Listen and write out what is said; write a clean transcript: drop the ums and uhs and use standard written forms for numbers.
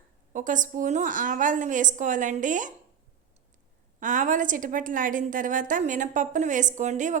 ఒక స్పూను ఆవాలను వేసుకోవాలండి. ఆవాలు చిటపటలాడిన తర్వాత మినపప్పును వేసుకోండి.